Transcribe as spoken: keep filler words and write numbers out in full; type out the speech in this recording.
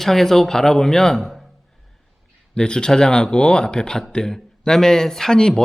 창에서 바라보면 네, 주차장하고 앞에 밭들, 그다음에 산이.